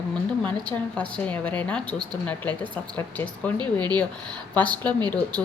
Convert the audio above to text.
ముందు మన channel first ఎవరైనా చూస్తున్నట్లయితే సబ్స్క్రైబ్ చేసుకోండి. వీడియో ఫస్ట్లో మీరు.